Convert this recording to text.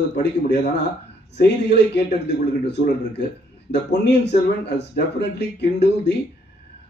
படிக்க முடியாது. ஆனால் செய்திகளை கேட்டறிந்து கொள்கின்ற சூழல் இருக்கு. இந்த Ponniyin Selvan has definitely kindled the